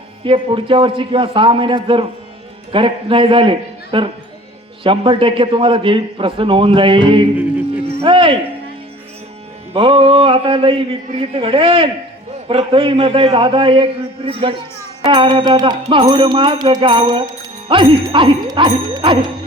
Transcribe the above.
ते पुढच्या वर्षी किंवा 6 महिन्यात जर करेक्ट नाही झाले तर 100% तुम्हाला देवी प्रसन्न होऊन जाईल. ऐ! भाऊ, आता लई विपरीत घडेल. पृथ्वीमध्ये दादा एक विपरीत घड. अरे दादा, माहूर माझ गाव. आहे आहे आहे आहे.